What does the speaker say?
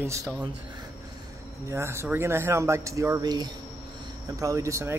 Stones. Yeah, so we're gonna head on back to the RV and probably do some